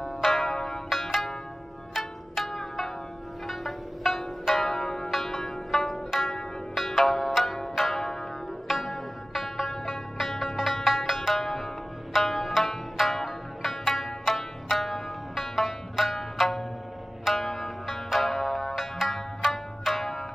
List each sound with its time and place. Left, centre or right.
0.2 s zither: centre
0.5 s zither: centre
0.8 s zither: centre
3.4 s music: centre
4.5 s zither: centre
4.7 s zither: centre
5.1 s zither: centre
6.7 s zither: centre
8.6 s music: centre
13.0 s zither: centre
17.8 s music: centre
18.8 s music: centre
19.1 s music: centre